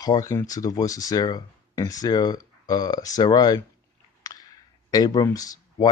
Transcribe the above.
Hearken to the voice of Sarah. And Sarai, Abram's wife.